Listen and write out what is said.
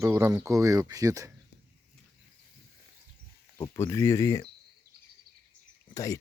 Робив ранковий обхід по подвір'ї. Та й